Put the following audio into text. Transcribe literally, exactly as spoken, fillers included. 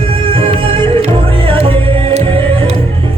우리에게.